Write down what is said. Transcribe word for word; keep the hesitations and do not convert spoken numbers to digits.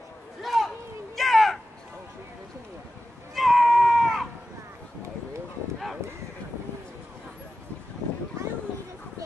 Yeah! Yeah!